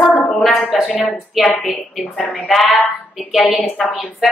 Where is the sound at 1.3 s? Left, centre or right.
Centre.